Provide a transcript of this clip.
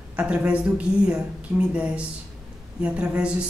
Através do guia que me deste e através de